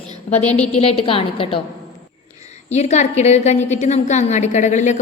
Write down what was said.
അപ്പോൾ അത് ഞാൻ ഡീറ്റെയിൽ ആയിട്ട് കാണിക്കട്ടോ. ഈ ഒരു കർക്കിടക കഞ്ഞിക്കിറ്റ് നമുക്ക് അങ്ങാടിക്കടകളിലൊക്കെ